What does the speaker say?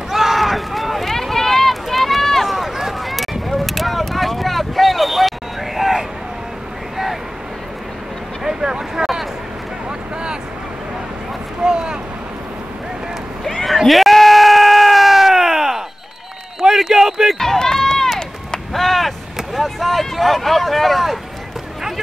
Get him! Get up! There we go. Nice job, Caleb. Hey, Bear, watch pass. Watch pass. Watch scroll out. Yeah! Way to go, big pass! Get outside, Jared. Out, pattern.